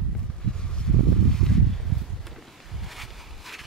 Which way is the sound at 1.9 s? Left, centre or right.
Centre.